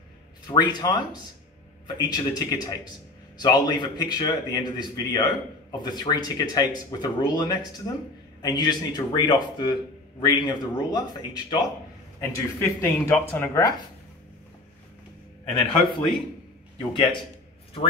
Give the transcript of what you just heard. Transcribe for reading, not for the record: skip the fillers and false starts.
3 times for each of the ticker tapes. So I'll leave a picture at the end of this video of the 3 ticker tapes with a ruler next to them, and you just need to read off the reading of the ruler for each dot and do 15 dots on a graph. And then hopefully you'll get 3